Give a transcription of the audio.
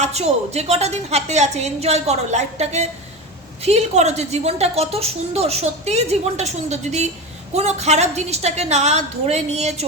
বাঁচো, যে কটা দিন হাতে আছে এনজয় করো লাইফটাকে, ফিল করো যে জীবনটা কত সুন্দর, সত্যিই জীবনটা সুন্দর। যদি কোনো খারাপ জিনিসটাকে না ধরে নিয়ে।